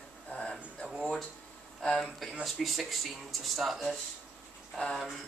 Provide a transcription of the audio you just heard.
Award, but you must be 16 to start this.